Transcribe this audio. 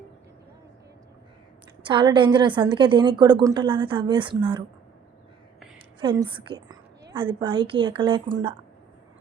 చాలా డేంజరస్, అందుకే దీనికి కూడా గుంటలాగా తవ్వేస్తున్నారు ఫెన్స్కి, అది పైకి ఎక్కలేకుండా.